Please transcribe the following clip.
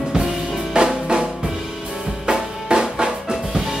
(no speech)